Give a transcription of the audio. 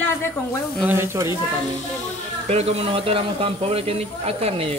Hace con huevo. No, es chorizo también. Pero como nosotros éramos tan pobres que ni a carne.